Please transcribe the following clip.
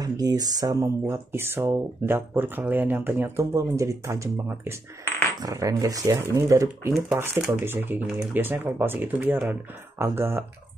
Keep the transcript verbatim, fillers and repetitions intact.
Bisa membuat pisau dapur kalian yang tadinya tumpul menjadi tajam banget guys. Keren guys ya. Ini dari ini plastik loh guys ya, kayak gini ya. Biasanya kalau plastik itu dia rada, agak.